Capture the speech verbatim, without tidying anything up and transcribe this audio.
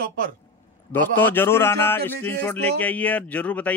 Chopper. अब आप दोस्तों जरूर आना, स्क्रीनशॉट कर लीजिए स्क्रीनशॉट लेके इसको। आइए और जरूर बताइए।